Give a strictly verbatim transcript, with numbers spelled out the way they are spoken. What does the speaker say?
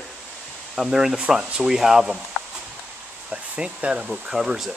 Um, they're in the front, so we have them. I think that about covers it.